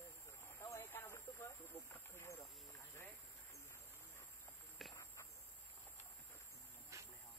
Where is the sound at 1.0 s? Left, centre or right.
Left.